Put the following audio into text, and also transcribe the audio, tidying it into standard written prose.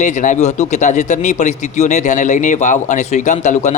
જણાવ્યું હતું કે તાજેતરની પરિસ્થિતિઓને ધ્યાને લઈને વાવ અને સુઈગામ તાલુકાના